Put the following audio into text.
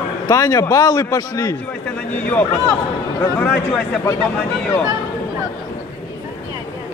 Таня, баллы пошли. Разворачивайся на нее потом. Разворачивайся потом на нее.